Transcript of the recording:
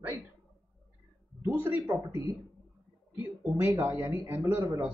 Right. दूसरी property कि omega यानी एंगुलर।